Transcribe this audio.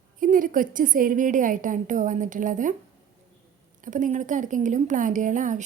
ഇന്നൊരു കൊച്ചു sale video ആയിട്ടാണ് കേട്ടോ വന്നിട്ടുള്ളത്. അപ്പോൾ നിങ്ങൾക്ക് ആർക്കെങ്കിലും പ്ലാന്റുകൾ.